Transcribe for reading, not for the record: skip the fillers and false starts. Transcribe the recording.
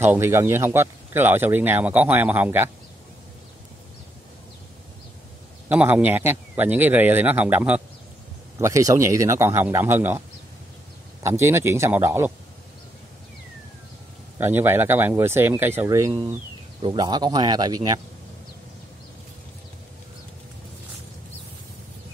Thường thì gần như không có cái loại sầu riêng nào mà có hoa màu hồng cả. Nó màu hồng nhạt nha, và những cái rìa thì nó hồng đậm hơn. Và khi sổ nhị thì nó còn hồng đậm hơn nữa. Thậm chí nó chuyển sang màu đỏ luôn. Rồi như vậy là các bạn vừa xem cây sầu riêng ruột đỏ có hoa tại Việt Nam.